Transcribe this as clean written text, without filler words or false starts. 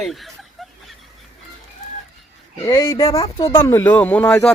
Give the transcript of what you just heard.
এই ব্যবহার চোদান নইলো মনে হয়।